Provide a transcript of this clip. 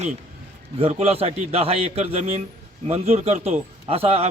घरकुलासाठी 10 acre जमीन मंजूर करतो असा.